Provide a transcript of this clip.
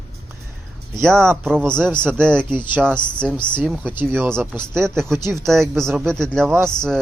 Я провозився деякий час з цим всім, хотів його запустити, хотів так якби зробити для вас.